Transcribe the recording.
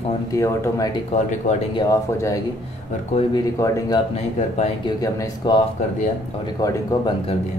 Phone की automatic call recording of हो जाएगी और कोई भी रिकॉर्डिंग आप नहीं कर पाएंगे क्योंकि हमने इसको ऑफ़ कर दिया और रिकॉर्डिंग को बंद कर दिया।